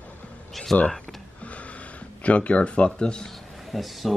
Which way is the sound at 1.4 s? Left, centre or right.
Left.